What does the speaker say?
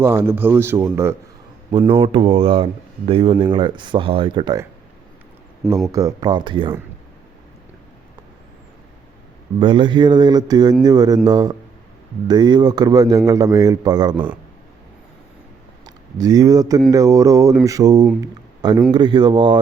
അനുഭവിച്ചുകൊണ്ട് മുന്നോട്ട് പോകാൻ ദൈവം നിങ്ങളെ സഹായിക്കട്ടെ. നമുക്ക് പ്രാർത്ഥിക്കാം. ബലഹീനതയിൽ തികഞ്ഞു വരുന്ന ദൈവകൃപ ഞങ്ങളുടെ മേൽ പകർന്ന് ജീവിതത്തിന്റെ ഓരോ നിമിഷവും അനുഗ്രഹീതമായ.